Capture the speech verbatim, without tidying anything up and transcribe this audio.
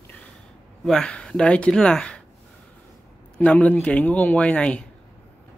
Và đây chính là năm linh kiện của con quay này.